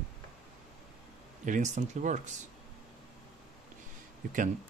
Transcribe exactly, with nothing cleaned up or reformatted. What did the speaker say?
It instantly works. You can